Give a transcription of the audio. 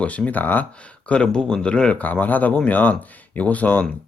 있습니다. 그런 부분들을 감안하다 보면 이곳은